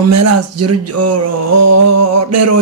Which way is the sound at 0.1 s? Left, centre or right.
Right.